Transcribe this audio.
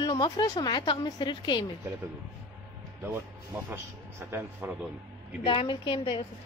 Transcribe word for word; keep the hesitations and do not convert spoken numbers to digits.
كله مفرش ومعاه طقم سرير كامل. الثلاثة دول دوت مفرش ستان فرداني. ده عامل كام ده يا أستاذ؟